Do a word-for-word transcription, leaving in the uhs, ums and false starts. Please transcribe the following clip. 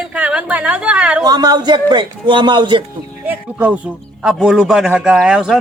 ખાવાનું બનાવજો હારું. આમ આવજે કે ભાઈ, આમ આવજે કે તું. શું કહું છું, આ ભોલુભાન હગા આયો છે.